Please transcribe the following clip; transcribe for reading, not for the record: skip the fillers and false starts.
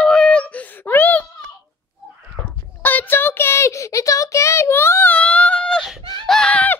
It's okay. It's okay. Ah! Ah!